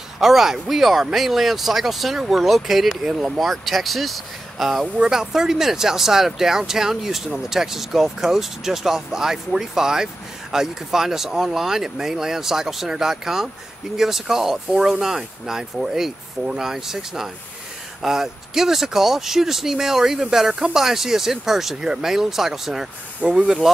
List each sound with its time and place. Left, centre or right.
0.2 s speech: centre
3.0 s speech: centre
3.3 s speech: centre
4.9 s speech: centre
23.2 s speech: right